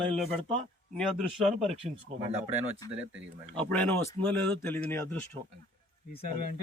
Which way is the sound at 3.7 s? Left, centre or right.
Centre.